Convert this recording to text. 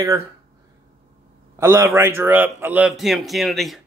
I love Ranger Up. I love Tim Kennedy.